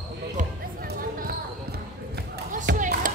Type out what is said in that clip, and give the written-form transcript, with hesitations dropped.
Where's my water? 我水呢？